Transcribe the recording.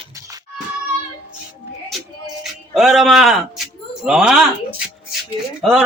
ও Rama, Rama, ও।